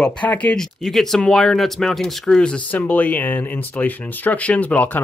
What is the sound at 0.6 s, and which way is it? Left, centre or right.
Speech, centre.